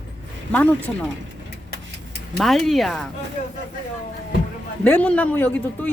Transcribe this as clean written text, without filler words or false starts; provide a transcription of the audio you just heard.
15,000원. 말리야. 레몬나무 여기도 또.